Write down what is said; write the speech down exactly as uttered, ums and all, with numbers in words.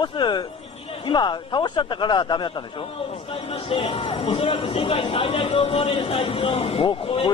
ボス今倒しちゃったからダメだったんでしょ。おそらく世界最大と思われるサイズの。お、ここ。